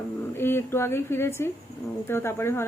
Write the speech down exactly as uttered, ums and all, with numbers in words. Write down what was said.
এই একটু আগেই ফিরেছি। তো তারপরে ভাবলাম।